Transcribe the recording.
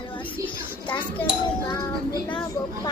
আছি। তো আজকে আমি বানাবো।